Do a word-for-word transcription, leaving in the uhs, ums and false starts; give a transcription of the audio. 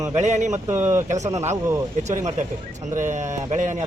ಬೆಳೆ ಹಾನಿ ಮತ್ತು ಕೆಲಸನ ನಾವು ಹೆಚ್ಚುವರಿ ಮಾಡ್ತಾ ಇರ್ತೀವಿ. ಅಂದರೆ ಬೆಳೆ ಹಾನಿ.